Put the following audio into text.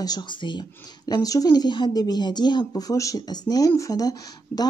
شخصية. لما تشوف ان في حد بيهديها بفرشة أسنان فده.